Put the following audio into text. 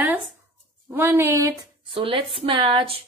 As 1/8. So let's match.